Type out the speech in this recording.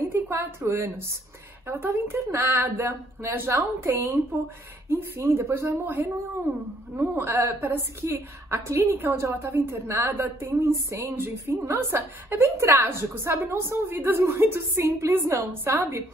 44 anos. Ela estava internada, né, já há um tempo, enfim, depois vai morrer parece que a clínica onde ela estava internada tem um incêndio, enfim, nossa, é bem trágico, sabe? Não são vidas muito simples não, sabe?